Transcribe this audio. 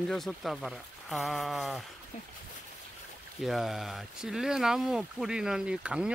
앉아서 따봐라. 아, 야, 찔레나무 뿌리는 이 강령.